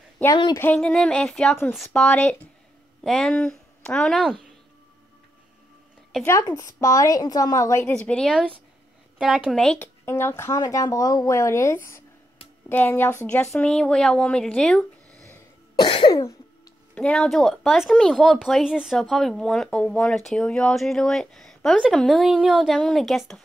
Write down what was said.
Yeah, I'm gonna be painting them, and if y'all can spot it, then I don't know. If y'all can spot it in some of my latest videos that I can make, and y'all comment down below where it is, then y'all suggest to me what y'all want me to do, then I'll do it. But it's gonna be hard places, so probably one or two of y'all should do it. But it was like a million y'all, then I'm gonna guess the